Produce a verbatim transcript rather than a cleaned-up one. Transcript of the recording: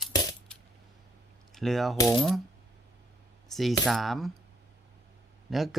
เรือหง สี่สาม เนื้อ